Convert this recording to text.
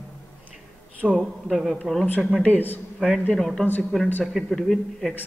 So the problem statement is find the Norton's equivalent circuit between X